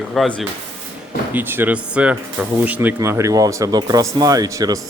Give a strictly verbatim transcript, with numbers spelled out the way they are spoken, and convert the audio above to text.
Газів. І через це глушник нагрівався до красна, і через